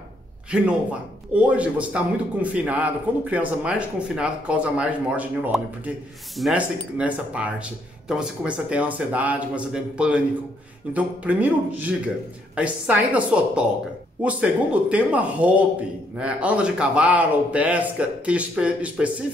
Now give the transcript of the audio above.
Renova. Hoje você está muito confinado. Quando criança mais confinada, causa mais morte de neurônio, porque nessa parte. Então você começa a ter ansiedade, começa a ter pânico. Então, primeiro diga, aí sai da sua toca. O segundo, tem uma hobby, né? Anda de cavalo, pesca, que é específico.